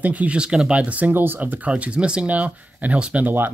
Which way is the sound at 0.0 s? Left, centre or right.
Centre.